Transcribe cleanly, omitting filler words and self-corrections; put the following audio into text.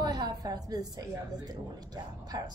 Jag är här för att visa er lite olika.